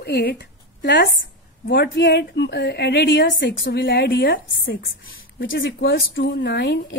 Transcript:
8 plus what we had added here 6. So we'll add here 6, which is equals to 9.